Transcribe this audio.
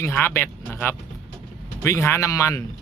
งหาแบตนะครับ วิ่งหาน้ำมัน